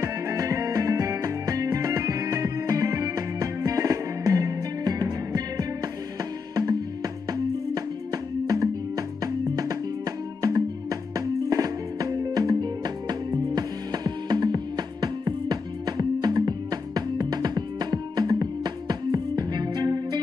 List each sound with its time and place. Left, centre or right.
0.0 s music: right
12.8 s music: right